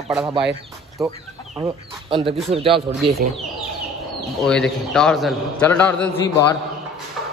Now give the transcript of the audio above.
पड़ा था बाहर, तो अब अंदर की सूरत हाल थोड़ी देख लें। वो ये देखें टार्जन, चलो टार्जन जी बाहर।